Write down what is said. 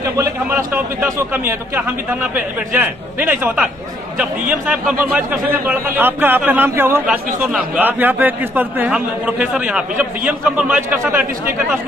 क्या बोले कि हमारा स्टाफ में 10 कमी है तो क्या हम भी धरना पे बैठ जाएं? नहीं, नहीं ऐसा होता। जब डीएम साहब कंप्रोमाइज कर सकते हैं तो लड़का। आपका नाम क्या हुआ? राजकिशोर नाम हुआ। आप यहाँ पे किस पद पे हैं? हम प्रोफेसर यहाँ पे। जब डीएम कंप्रोमाइज कर सकता है, टिकट।